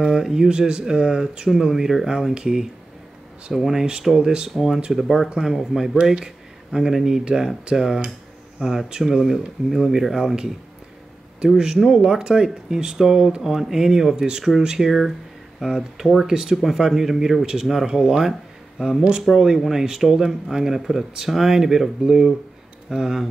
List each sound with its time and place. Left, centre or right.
0.0 s speech: centre
4.9 s speech: centre
11.4 s speech: centre